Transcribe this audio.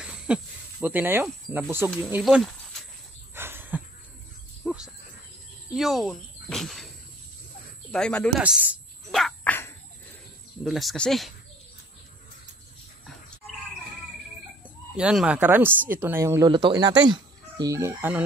Buti na yun, nabusog yung ibon. Yun. Tayo madulas. Ba! Dulas kasi. Yan mga karams, ito na yung lulutuin natin. Ano.